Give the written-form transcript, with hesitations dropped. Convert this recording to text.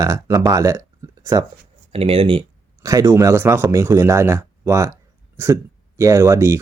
ลำบากแล้วสำหรับอนิเมะเรื่องนี้ ใครดูมาแล้วก็สามารถคอมเมนต์คุยกันได้นะ ว่ารู้สึกแย่หรือว่าดี